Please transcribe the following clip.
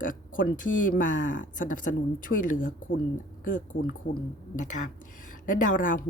คนที่มาสนับสนุนช่วยเหลือคุณเกื้อกูลคุณนะคะ และดาวราหู